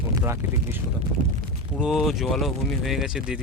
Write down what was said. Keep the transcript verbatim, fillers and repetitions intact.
প্রাকৃতিক দৃশ্যটা পুরো জলভূমি হয়ে গেছে।